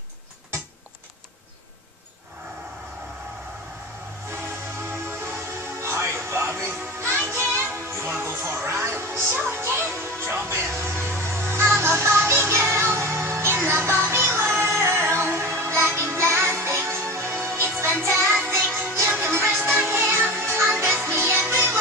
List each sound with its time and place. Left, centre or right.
4.8 s music: right
19.0 s music: right
19.3 s music: right